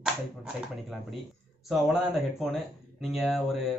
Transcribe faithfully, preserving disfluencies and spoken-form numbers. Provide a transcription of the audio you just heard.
Tight tight பண்ணிக்கலாம் இப்படி. So அவ்வளோதான் இந்த ஹெட்ஃபோனு. நீங்கள் ஒரு